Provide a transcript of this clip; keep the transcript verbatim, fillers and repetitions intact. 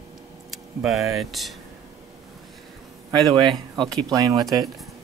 But either way, I'll keep playing with it.